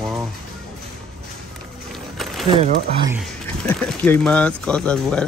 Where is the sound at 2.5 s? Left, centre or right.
Centre.